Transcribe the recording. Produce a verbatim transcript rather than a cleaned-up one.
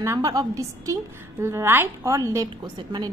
Number of distinct right or left coset, মানে।